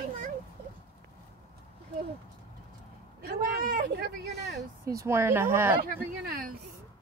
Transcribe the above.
Get away! Uncover your nose. He's wearing a hat. Uncover your nose.